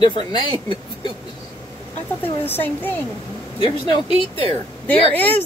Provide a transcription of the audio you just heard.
Different name. I thought they were the same thing. There's no heat there. There is.